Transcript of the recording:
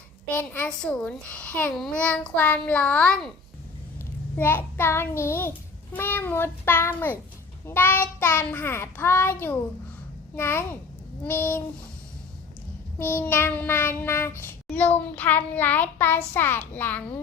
เป็นอสูรแห่งเมืองความร้อน และตอนนี้แม่มดปลาหมึกได้ตามหาพ่ออยู่ นั้น มีนางมารมาลุมทำร้ายปราสาทหลัง